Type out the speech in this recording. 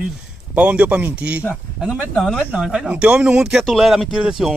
O homem deu pra mentir. Não, eu não meto não, eu não meto não, não. Não tem homem no mundo que tolera a mentira desse homem.